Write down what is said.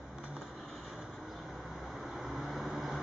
(no speech)